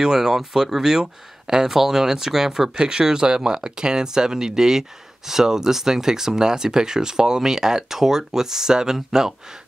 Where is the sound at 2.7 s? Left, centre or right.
Centre.